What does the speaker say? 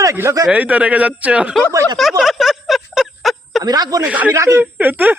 এই তো রেগে যাচ্ছে। আমি রাখবো না, আমি রাগি।